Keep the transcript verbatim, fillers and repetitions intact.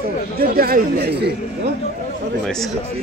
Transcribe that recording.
الله يسخر.